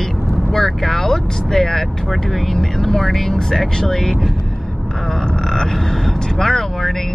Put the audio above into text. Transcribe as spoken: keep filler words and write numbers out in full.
Workout that we're doing in the mornings. Actually, uh, tomorrow morning.